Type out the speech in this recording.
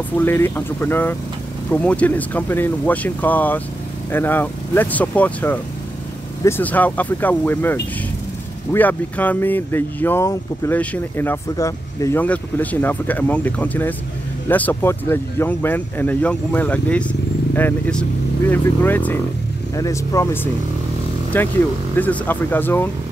Lady entrepreneur promoting his company, washing cars, and let's support her. This is how Africa will emerge. We are becoming the young population in Africa, the youngest population in Africa among the continents. Let's support the young men and the young women like this, and it's invigorating and it's promising. Thank you. This is Africa Zone.